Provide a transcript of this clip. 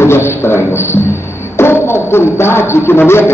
Estranhos. Com uma autoridade que não é.